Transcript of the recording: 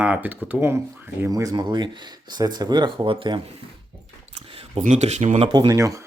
Під кутом, і ми змогли все це вирахувати. По внутрішньому наповненню.